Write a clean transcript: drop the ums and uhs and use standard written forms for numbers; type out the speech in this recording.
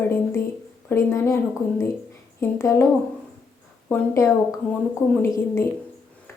పడిందని అనుకుంది. ఇంతలో ఒంటె ఒక మునుగు మునిగింది.